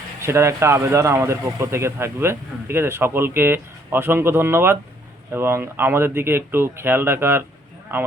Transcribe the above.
সেটার একটা আবেদন আমাদের পক্ষ থেকে থাকবে। ঠিক আছে, সকলকে অসংখ্য ধন্যবাদ এবং আমাদের দিকে একটু খেয়াল রাখার।